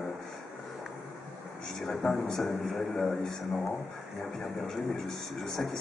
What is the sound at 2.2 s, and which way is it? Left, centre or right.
Speech, centre.